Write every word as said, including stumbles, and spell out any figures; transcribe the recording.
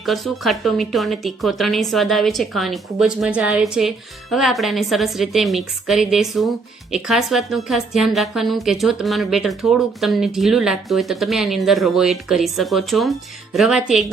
કરશું. ખાટો, મીઠો અને તીખો ત્રણેય સ્વાદ આવે છે, ખાવાની ખૂબ જ મજા આવે છે. હવે આપણે આને સરસ રીતે મિક્સ કરી દઈશું. એ ખાસ વાતનું ખાસ ધ્યાન રાખવાનું કે જો તમારું બેટર થોડુંક તમને ઢીલું લાગતું હોય તો તમે આની અંદર રવો એડ કરી શકો છો. રવાથી એકદમ.